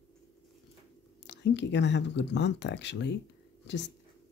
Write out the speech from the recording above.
I think you're going to have a good month, actually. Just